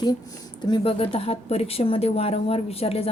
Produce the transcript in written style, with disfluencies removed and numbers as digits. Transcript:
तुम्ही बघत आहात, परीक्षेमध्ये वारंवार विचारले.